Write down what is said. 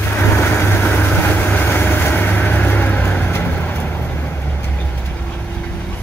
(no speech)